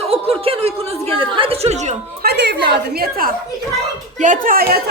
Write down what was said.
Okurken uykunuz gelir. Hadi çocuğum. Hadi evladım yatağa. Yatağa yatağa.